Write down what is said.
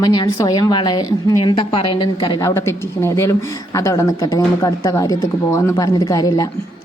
ഞാൻ സ്വയം എന്താ പറയേണ്ടതെന്ന് എനിക്കറിയില്ല. അവിടെ തെറ്റിക്കണേ. ഏതായാലും അതവിടെ നിൽക്കട്ടെ, നമുക്ക് അടുത്ത കാര്യത്തേക്ക് പോകാമെന്ന് പറഞ്ഞിട്ട് കാര്യമില്ല.